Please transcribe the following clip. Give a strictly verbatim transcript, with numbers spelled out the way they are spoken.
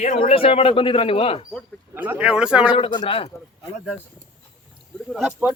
ಏನು ಒಳ್ಳೆ ಸೇವೆ ಮಾಡಕ್ ಬಂದಿದ್ರ ನೀವು? ಏ, ಉಳಿಸೆ. ಸೇವೆ ಮಾಡಕ್ ಬಂದ್ರಾ?